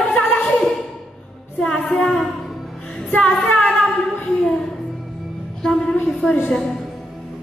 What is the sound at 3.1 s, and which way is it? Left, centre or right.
Speech, left.